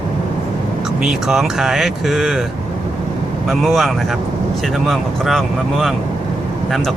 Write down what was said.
มีของขายก็คือ มะม่วงนะครับ เช่นมะม่วงอกร่องมะม่วง น้ำดอก